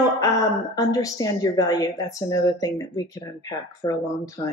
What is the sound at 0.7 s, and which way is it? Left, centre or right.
A woman's voice, centre.